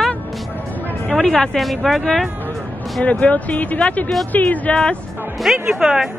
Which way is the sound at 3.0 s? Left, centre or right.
Left.